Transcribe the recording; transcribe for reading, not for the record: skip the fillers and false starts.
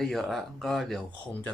เยอะแล้วก็เดี๋ยวคงจะ